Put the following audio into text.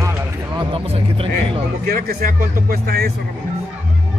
No, estamos aquí tranquilos. Como quiera que sea, ¿cuánto cuesta eso, Ramón?